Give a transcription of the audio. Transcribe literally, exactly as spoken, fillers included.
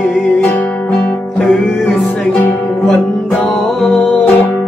Thư sinh vẫn đó.